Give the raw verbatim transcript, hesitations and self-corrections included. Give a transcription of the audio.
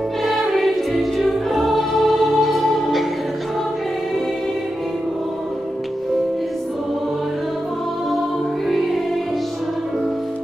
Mary, did you know that your baby boy is Lord of all creation?